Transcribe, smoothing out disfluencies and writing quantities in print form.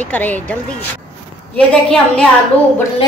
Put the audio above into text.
करें जल्दी। ये देखिए हमने आलू उबलने।